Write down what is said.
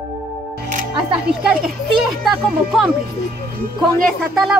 A esta fiscal que sí está como cómplice con esa tal.